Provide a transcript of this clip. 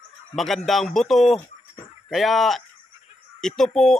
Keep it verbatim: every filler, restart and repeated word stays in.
Magandang buto. Kaya ito po.